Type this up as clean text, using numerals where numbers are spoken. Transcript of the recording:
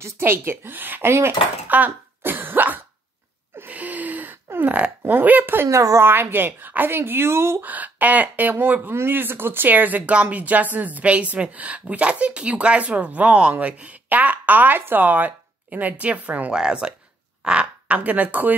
Just take it. Anyway, when we were playing the rhyme game, I think you and when we were musical chairs at Gumby Justin's basement, I think you guys were wrong. Like, I thought in a different way. I was like, I'm going to quiz.